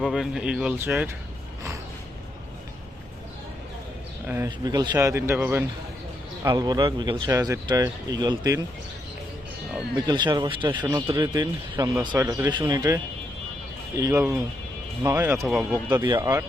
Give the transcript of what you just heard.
পাবেন ইগল 4, বিকাল 3:30টায় পাবেন আলবোরাক, বিকাল 4:30টায় ইগল 3, বিকেল 5:30টায় সোনাতরী 3, সন্ধ্যা 6টা 30 মিনিটে ইগল 9 অথবা বোগদাদিয়া 8।